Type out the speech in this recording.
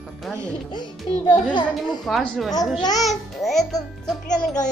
Правильно? Да. Будешь за ним ухаживать. А знаешь, этот цыпленок.